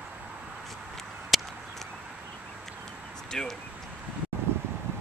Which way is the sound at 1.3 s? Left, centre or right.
Centre.